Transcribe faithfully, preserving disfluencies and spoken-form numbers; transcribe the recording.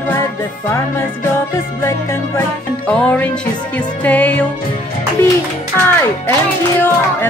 White. The farmer's dog is black and white, and orange is his tail. B I N G O.